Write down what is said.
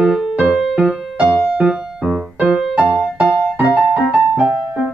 (no speech)